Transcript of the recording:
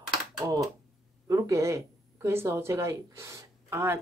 요렇게 그래서 제가